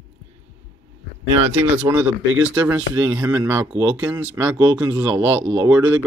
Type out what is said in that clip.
And I think that's one of the biggest differences between him and Mac Wilkins. Mac Wilkins was a lot lower to the